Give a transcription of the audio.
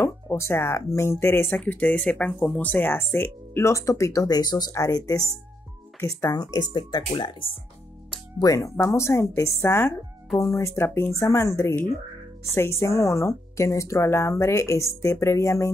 O sea, me interesa que ustedes sepan cómo se hace los topitos de esos aretes que están espectaculares. Bueno, vamos a empezar con nuestra pinza mandril 6 en 1, que nuestro alambre esté previamente.